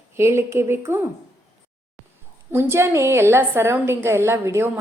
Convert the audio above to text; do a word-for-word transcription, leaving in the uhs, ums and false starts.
ಹೇಳಲಿಕ್ಕೆ ಬೇಕು. ಮುಂಜಾನೆ ಎಲ್ಲ ಸರೌಂಡಿಂಗ ಎಲ್ಲ ವಿಡಿಯೋ.